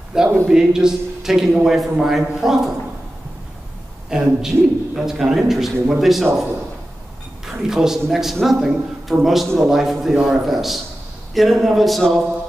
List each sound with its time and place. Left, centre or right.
0.1 s a man's voice: centre
4.1 s a man's voice: centre
7.6 s a man's voice: centre